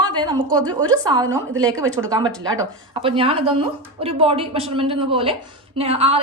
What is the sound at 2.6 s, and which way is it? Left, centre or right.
A woman's voice, centre.